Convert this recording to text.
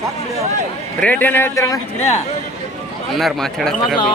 Rate ಏನು ಹೇಳ್ತೀರಣ್ಣ? ಅನ್ನಾರು ಮಾತಾಡತ್ತಾರ.